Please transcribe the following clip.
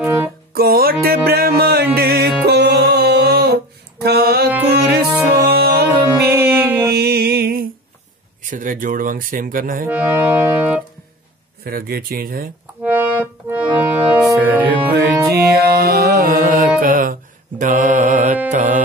Coat ब्रह्मांड को ठाकुर स्वामी। इसी तरह जोड़ वांग सेम करना है। फिर अगे चेंज है। सर्व जिया का दाता।